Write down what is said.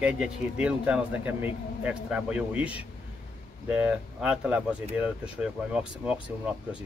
Egy-egy hét délután az nekem még extrába jó is, de általában azért délelőttös vagyok, vagy maximum napközi.